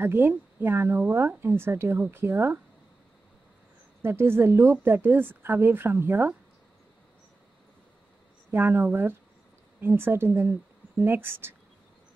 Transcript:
Again yarn over, insert your hook here, that is the loop that is away from here. Yarn over, insert in the next.